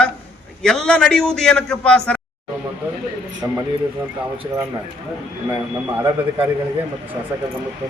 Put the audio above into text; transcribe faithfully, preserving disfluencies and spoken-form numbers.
ಎಲ್ಲ ನಡೆಯುವುದು ಏನಕ್ಕಪ್ಪ ಸರ್? ಮತ್ತು ನಮ್ಮ ಮನೆಯಲ್ಲಿರುವಂಥ ಅಂಶಗಳನ್ನು ನಮ್ಮ ಆಡಳಿತಾಧಿಕಾರಿಗಳಿಗೆ ಮತ್ತು ಶಾಸಕರ ಗಮನಕ್ಕೆ.